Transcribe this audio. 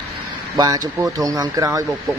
បាទចំពោះធុងខាងក្រោយបុពុក។